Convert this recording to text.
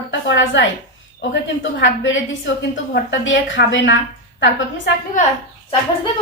ভর্তা করা যায়। ওকে কিন্তু ভাত বেড়ে দিছি, ও কিন্তু ভর্তা দিয়ে খাবে না। তারপর তুমি শাক নিবা? শাক ভাজি দেবো?